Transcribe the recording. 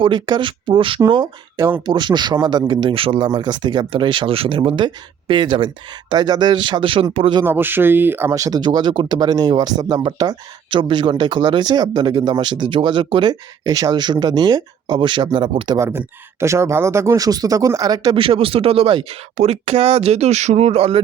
পরীক্ষার প্রশ্ন এবং প্রশ্ন সমাধান কিন্তু ইনশাল্লাহ আমার কাছ থেকে আপনারা এই সাজেশনের মধ্যে পেয়ে যাবেন। তাই যাদের সাজেশন প্রয়োজন অবশ্যই আমার সাথে যোগাযোগ করতে পারেন। এই হোয়াটসঅ্যাপ নাম্বারটা 24 ঘন্টায় খোলা রয়েছে, আপনারা কিন্তু আমার সাথে যোগাযোগ করে এই সাজেশনটা নিয়ে অবশ্যই আপনারা পড়তে পারবেন। তাই সবাই ভালো থাকুন, সুস্থ থাকুন। আর একটা বিষয়বস্তুটা হলো ভাই, পরীক্ষা যেহেতু শুরুর অলরেডি।